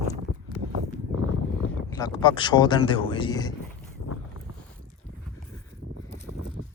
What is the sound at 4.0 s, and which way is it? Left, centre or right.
Boat, left.